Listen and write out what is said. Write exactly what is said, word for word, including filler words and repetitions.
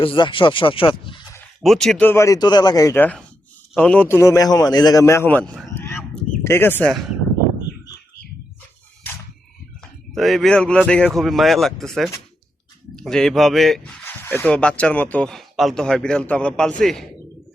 যা, সর সর সর, বুঝছি তোর বাড়ি, তোর এলাকা এটা। নতুন মেহমান, এই জায়গায় মেহমান, ঠিক আছে। তো এই বিড়ালগুলা দেখে খুবই মায়া লাগতেছে যে এইভাবে এত বাচ্চার মতো পালতে হয়। বিড়াল তো আমরা পালছি।